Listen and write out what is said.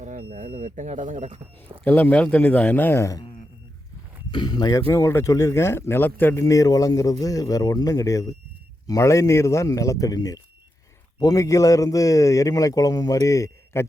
பரவாயில்ல, அதில் வெட்டங்காட்டாக தான் கிடக்கும். எல்லாம் மேல் தண்ணி தான். ஏன்னா நான் ஏற்கனவே உங்கள்கிட்ட சொல்லியிருக்கேன், நிலத்தடி நீர் வழங்குறது வேறு ஒன்றும் கிடையாது. மழை நீர் தான் நிலத்தடி நீர். பூமி கீழே இருந்து எரிமலை குழம்பு மாதிரி.